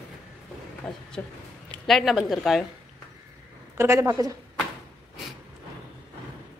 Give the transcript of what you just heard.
अच्छा चल, लाइट ना बंद कर का आयो, कर का जा, भाग जा।